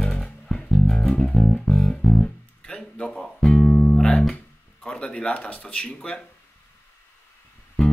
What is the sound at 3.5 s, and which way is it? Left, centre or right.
Music, centre.